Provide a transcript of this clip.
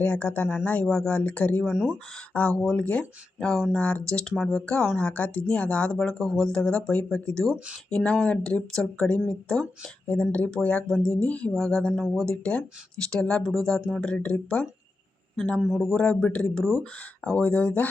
ಹಾಕತ್ತಾನ ಇವಾಗ ಅಲ್ಲಿ ಕರಿವನು ಆ ಹೋಲ್ಗೆ ಅವನ್ನ ಅಡ್ಜಸ್ಟ್ ಮಾಡ್ಬೇಕು, ಅವ್ನು ಹಾಕತ್ತಿದ್ನಿ. ಅದಾದ ಬಳಿಕ ಹೋಲ್ ತೆಗೆದ ಪೈಪ್ ಹಾಕಿದ್ದು. ಇನ್ನೂ ಒಂದು ಡ್ರಿಪ್ ಸ್ವಲ್ಪ ಕಡಿಮೆ ಇತ್ತು, ಇದನ್ನು ಡ್ರಿಪ್ ಒಯ್ಯಾಕೆ ಬಂದೀನಿ. ಇವಾಗ ಅದನ್ನು ಓದಿಟ್ಟೆ. ಇಷ್ಟೆಲ್ಲ ಬಿಡೋದಾತು ನೋಡ್ರಿ ಡ್ರಿಪ್ಪ. ನಮ್ಮ ಹುಡುಗರ ಬಿಟ್ರಿ ಇಬ್ಬರು ಒಯ್ದೊಯ್ದ.